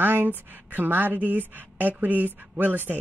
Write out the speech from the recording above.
Mines, commodities, equities, real estate.